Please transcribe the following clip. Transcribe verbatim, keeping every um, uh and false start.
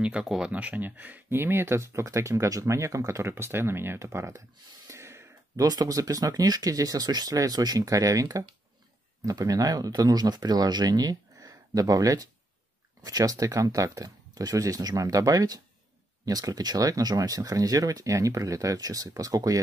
Никакого отношения не имеет, это только таким гаджет-маньякам, которые постоянно меняют аппараты. Доступ к записной книжке здесь осуществляется очень корявенько. Напоминаю, это нужно в приложении добавлять в частые контакты. То есть вот здесь нажимаем «Добавить», несколько человек, нажимаем «Синхронизировать», и они прилетают в часы. Поскольку я